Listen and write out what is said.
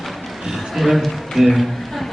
정말, 네.